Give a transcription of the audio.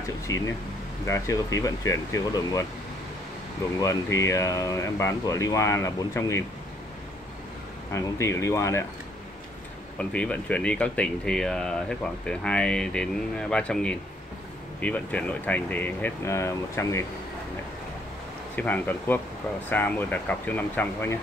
Triệu 9 nhé. Giá chưa có phí vận chuyển, chưa có đổi nguồn. Đổi nguồn thì em bán của Liwa là 400.000. Hàng công ty của Liwa đấy ạ. Còn phí vận chuyển đi các tỉnh thì hết khoảng từ 2 đến 300.000. Phí vận chuyển nội thành thì hết 100.000. Ship hàng toàn quốc, có xa mua đặt cọc trước 500 các nhé.